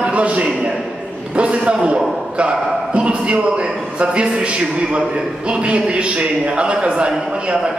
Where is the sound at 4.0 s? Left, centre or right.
Right.